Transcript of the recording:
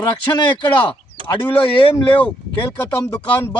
రక్షణ ఎక్కడ? అడవిలో ఏం లేవు. కేల్కతం దుకాన్.